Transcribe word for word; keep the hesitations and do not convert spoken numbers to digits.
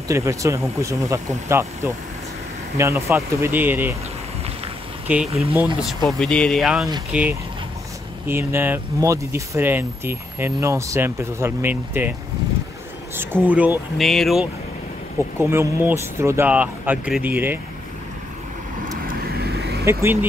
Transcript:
Tutte le persone con cui sono venuto a contatto mi hanno fatto vedere che il mondo si può vedere anche in modi differenti e non sempre totalmente scuro, nero o come un mostro da aggredire. E quindi